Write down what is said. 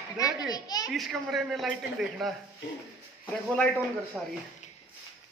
देख, इस कमरे में लाइटिंग देखना, देखो लाइट ऑन कर सारी।